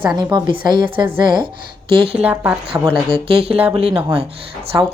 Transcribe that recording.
জানিব বিচাৰি আছে যে কেইখিলা পাত খাব লাগে। কেইখিলা বুলি নহয়, চাওক।